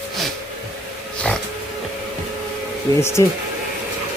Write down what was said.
Waste.